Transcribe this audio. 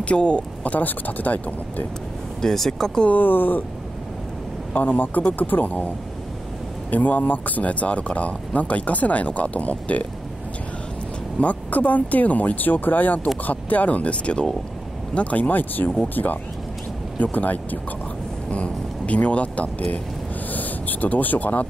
境を新しく立てたいと思って、でせっかくMacBook Pro の M1 Max のやつあるから、なんか活かせないのかと思って、Mac 版っていうのも一応クライアントを買ってあるんですけど、なんかいまいち動きが良くないっていうか、微妙だったんで、ちょっとどうしようかな。